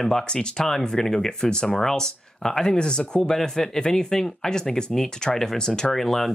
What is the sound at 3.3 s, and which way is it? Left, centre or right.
Speech, centre.